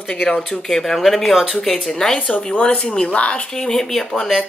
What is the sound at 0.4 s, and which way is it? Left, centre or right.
Speech, centre.